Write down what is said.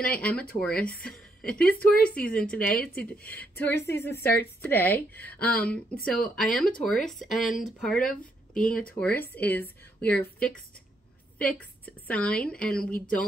And I am a Taurus. It is Taurus season today. Taurus season starts today. So I am a Taurus, and part of being a Taurus is we are fixed sign, and we